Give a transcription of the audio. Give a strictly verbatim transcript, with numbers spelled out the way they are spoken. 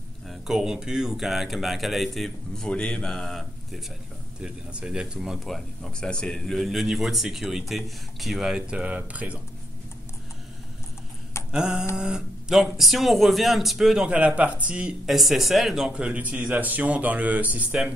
euh, corrompue ou qu'elle, ben, qu'elle a été volée, ben, t'es fait, là. Ça veut dire que tout le monde pourra aller. Donc ça, c'est le, le niveau de sécurité qui va être euh, présent. Euh, donc, si on revient un petit peu donc à la partie S S L, donc euh, l'utilisation dans le système.